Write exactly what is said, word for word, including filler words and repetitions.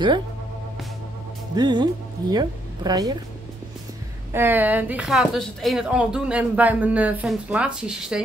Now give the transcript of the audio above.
De, hier, Breyer. En die gaat dus het een en het ander doen en bij mijn uh, ventilatiesysteem.